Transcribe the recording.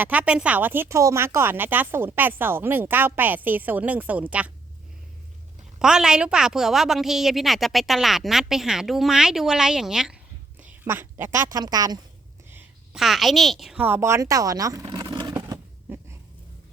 ถ้าเป็นเสาร์อาทิตย์โทรมาก่อนนะจ๊ะ 0821984010 จ้ะ เพราะอะไรรู้ป่ะเผื่อว่าบางทียายพินอาจจะไปตลาดนัดไปหาดูไม้ดูอะไรอย่างเงี้ย มาแล้วก็ทำการ ผ่าไอ้นี่ห่อบอนต่อเนาะ